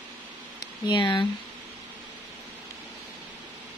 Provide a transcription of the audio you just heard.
Yeah.